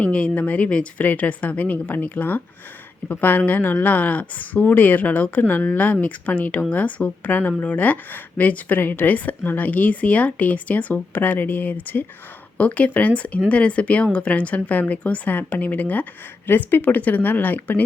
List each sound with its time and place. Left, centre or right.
0.0 s speech: centre